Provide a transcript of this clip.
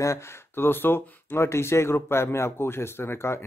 हैं। तो दोस्तों TCI group app में आपको कुछ इस तरह का।